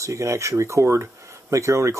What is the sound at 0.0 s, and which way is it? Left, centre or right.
Speech, right.